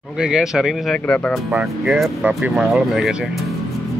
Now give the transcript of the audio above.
Oke guys, hari ini saya kedatangan paket tapi malam ya guys ya.